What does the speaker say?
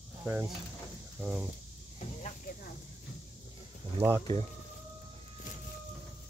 Fence. Lock it. Lock it.